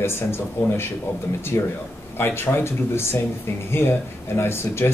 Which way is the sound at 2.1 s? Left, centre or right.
Left.